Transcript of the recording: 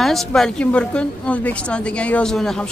Balkim bir kun O'zbekiston degan yozuvni ham.